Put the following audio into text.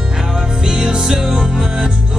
How I feel so much.